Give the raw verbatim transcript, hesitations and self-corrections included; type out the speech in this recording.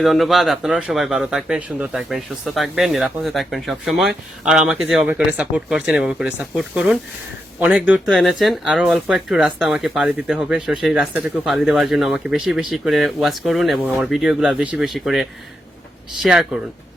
ধন্যবাদ। আপনারাও সবাই ভালো থাকবেন, সুন্দর থাকবেন, সুস্থ থাকবেন, নিরাপদে থাকবেন সব সময়। আর আমাকে যেভাবে করে সাপোর্ট করছেন, এভাবে করে সাপোর্ট করুন। অনেক দূর তো এনেছেন, আরো অল্প একটু রাস্তা আমাকে পাড়ি দিতে হবে। সো সেই রাস্তাটুকু পাড়ি দেওয়ার জন্য আমাকে বেশি বেশি করে ওয়াচ করুন এবং আমার ভিডিওগুলো বেশি বেশি করে শেয়ার করুন।